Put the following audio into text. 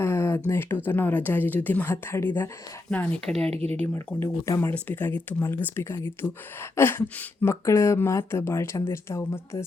ಅದನ್ನ ಎಷ್ಟೊತ್ತನ ಅವ್ರ ಅಜ್ಜ ಅಜ್ಜಿ ಜೊತೆ ಮಾತಾಡಿದ. ನಾನು ಈ ಕಡೆ ಅಡುಗೆ ರೆಡಿ ಮಾಡಿಕೊಂಡು ಊಟ ಮಾಡಿಸ್ಬೇಕಾಗಿತ್ತು, ಮಲಗಿಸ್ಬೇಕಾಗಿತ್ತು. ಮಕ್ಕಳ ಮಾತು ಭಾಳ ಚಂದ ಇರ್ತಾವೆ ಮತ್ತು.